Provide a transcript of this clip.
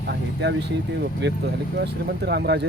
आहे त्याविषयी ते व्यक्त झाले किंवा श्रीमंत रामराजे.